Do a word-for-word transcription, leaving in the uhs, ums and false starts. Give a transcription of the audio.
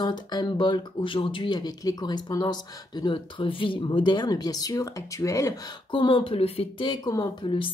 Imbolc aujourd'hui avec les correspondances de notre vie moderne, bien sûr, actuelle. Comment on peut le fêter, comment on peut le